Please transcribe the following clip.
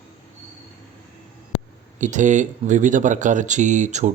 इथे विविध प्रकारची.